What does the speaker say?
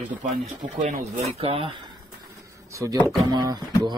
Každopádně spokojenost veliká s oddělkama.